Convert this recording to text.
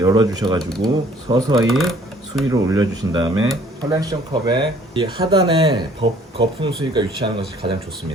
열어주셔가지고 서서히 수위를 올려주신 다음에 collection cup에 이 하단에 거품 수위가 위치하는 것이 가장 좋습니다.